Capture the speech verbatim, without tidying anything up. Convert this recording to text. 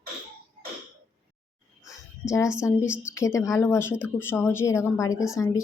যারা স্যান্ডউইচ খেতে ভালোবাসো, তো খুব সহজেই এরকম বাড়িতে স্যান্ডউইচ।